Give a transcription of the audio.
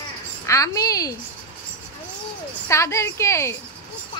আমি তাদেরকে।